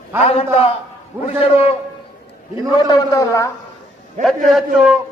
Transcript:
ಹಾಗಂತ ಪುರುಷರು ಹಿನ್ನೋಟವಂತರಲ್ಲ, ಹೆಚ್ಚು ಹೆಚ್ಚು.